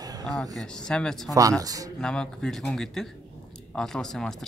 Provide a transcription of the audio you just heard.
Аа, окей. Сайн байцгаана уу? Намайг Билгүүн гэдэг. Олон улсын мастер.